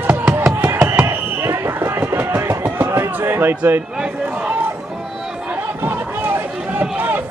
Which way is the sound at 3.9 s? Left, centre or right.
Centre.